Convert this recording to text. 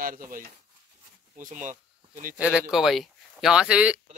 भाई उसमें तो नीचे ये देखो भाई, यहाँ से भी।